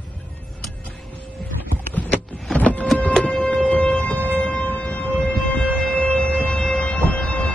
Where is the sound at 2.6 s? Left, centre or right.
Left.